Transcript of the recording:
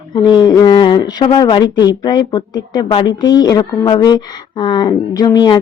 মানে সবার বাড়িতেই, প্রায় প্রত্যেকটা বাড়িতেই এরকমভাবে জমি।